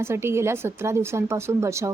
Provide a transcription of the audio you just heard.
साठी गेल्या 17 दिवसांपासून बचाव.